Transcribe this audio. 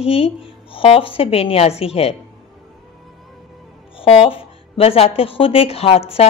ही खौफ से बेनियाजी है। खौफ बज़ाते खुद एक हादसा।